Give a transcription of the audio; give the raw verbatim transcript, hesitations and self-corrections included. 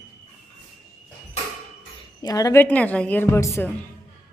ఎడబెట్టినారా ear buds?